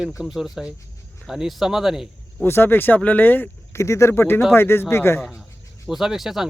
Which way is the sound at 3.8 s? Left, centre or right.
Left.